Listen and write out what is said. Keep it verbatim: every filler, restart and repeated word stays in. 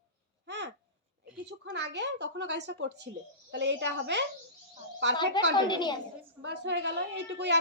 হ্যাঁ, কিছুক্ষণ আগে তখনও কাজটা করছিলে, তাহলে এটা হবে perfect continuous. বাস, হয়ে গেল এইটুকুই। আর।